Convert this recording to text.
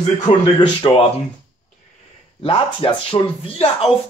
Sekunde gestorben. Latias schon wieder auf